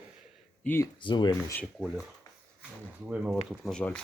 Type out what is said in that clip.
І зелений ще колір. Ну, зеленого тут, на жаль,